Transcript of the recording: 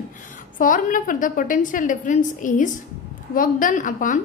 Formula for the potential difference is work done upon